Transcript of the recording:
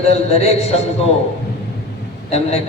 બદલ દરેક સંતો એમને.